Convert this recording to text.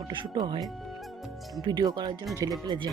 ফটোশ্যুটও হয়, ভিডিও করার জন্য ছেলেপেলে যায়।